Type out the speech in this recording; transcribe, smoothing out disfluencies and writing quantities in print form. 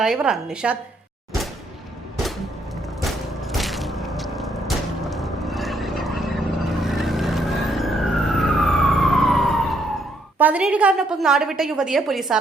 ഡ്രൈവറാണ് നിഷാദ്. 17-കാരനൊപ്പം നാടുവിട്ട യുവതിയെ പോലീസ്.